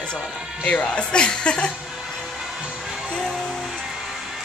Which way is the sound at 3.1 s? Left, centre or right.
Centre.